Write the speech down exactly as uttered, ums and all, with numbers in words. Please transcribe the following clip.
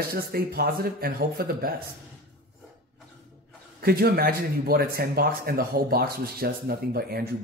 Just stay positive and hope for the best. Could you imagine if you bought a ten box and the whole box was just nothing but Andrew